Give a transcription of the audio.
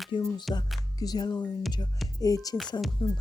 Videomuza güzel oyuncu Elçin Sangu'nun.